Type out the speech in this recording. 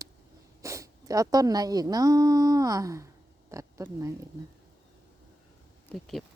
จะเอาต้นไหนอีกเนาะ ตัดต้นไหนอีกนะ ไปเก็บ